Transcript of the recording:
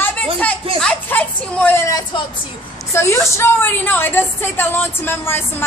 I text you more than I talk to you. So you should already know it doesn't take that long to memorize somebody.